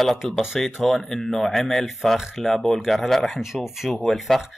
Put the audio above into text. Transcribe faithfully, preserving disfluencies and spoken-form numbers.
الغلط البسيط هون انه عمل فخ لبولجار. هلا رح نشوف شو هو الفخ.